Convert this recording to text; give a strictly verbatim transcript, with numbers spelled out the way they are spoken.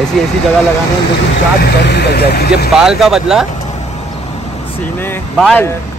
ऐसी ऐसी जगह लगाने हैं जो कि जहाँ दर्द निकल जाए। तुझे बाल का बदला सीने बाल।